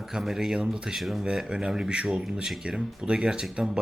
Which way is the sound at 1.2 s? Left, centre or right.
Centre.